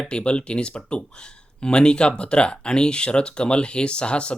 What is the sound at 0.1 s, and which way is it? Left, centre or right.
Speech, left.